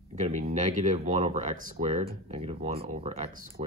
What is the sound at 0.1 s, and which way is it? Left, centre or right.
Speech, right.